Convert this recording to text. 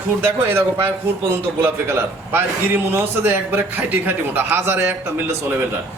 খুর দেখো, এই দেখো পায়ের খুর পর্যন্ত গোলাপি কালার, পায়ের গিরি মনে হচ্ছে যে একবারে খাইটি খাইটি মোটা, হাজারে একটা মিললে চলে বেটা।